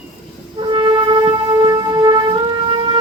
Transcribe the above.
(no speech)